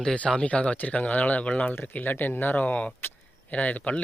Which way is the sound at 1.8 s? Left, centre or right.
Left.